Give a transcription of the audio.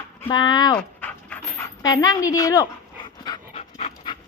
บาว แต่นั่งดีๆลูก